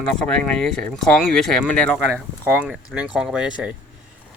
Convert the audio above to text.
ล็อกเข้าไปข้างในเฉยๆมันคล้องอยู่เฉยๆไม่ได้ล็อกอะไรครับคล้องเนี่ยเล่นคล้องเข้าไปเฉย